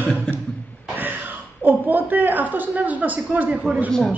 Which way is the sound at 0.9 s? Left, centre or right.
Right.